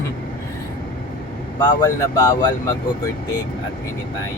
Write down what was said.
Bawal na bawal mag-overtake at any time.